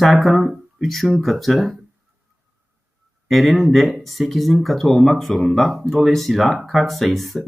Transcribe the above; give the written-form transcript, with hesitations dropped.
Serkan'ın 3'ün katı, Eren'in de 8'in katı olmak zorunda. Dolayısıyla kart sayısı.